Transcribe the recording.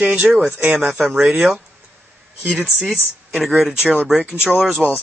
Changer with AM/FM radio, heated seats, integrated trailer brake controller, as well as